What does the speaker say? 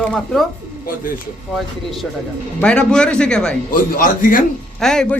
মাত্র 3500 টাকা। ভাইটা বইয়ে রয়েছে কে ভাই? ওই আর দিকেন। এই।